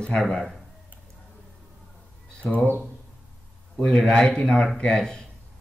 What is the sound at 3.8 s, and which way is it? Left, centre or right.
Speech, centre.